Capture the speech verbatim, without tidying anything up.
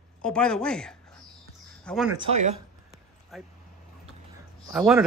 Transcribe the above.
Oh, by the way, I wanted to tell you, I, I wanted